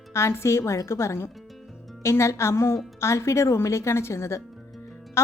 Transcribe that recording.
ആൻസിയെ വഴക്ക് പറഞ്ഞു. എന്നാൽ അമ്മു ആൽഫിയുടെ റൂമിലേക്കാണ് ചെന്നത്.